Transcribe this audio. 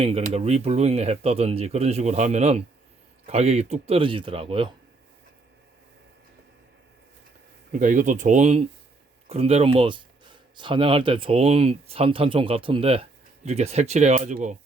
그러니까 rebluing 했다든지 그런 식으로 하면은 가격이 뚝 떨어지더라고요. 그러니까 이것도 좋은, 그런대로 뭐 사냥할 때 좋은 산탄총 같은데 이렇게 색칠해 가지고.